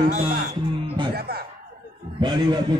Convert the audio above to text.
5-4. Kembali waktu.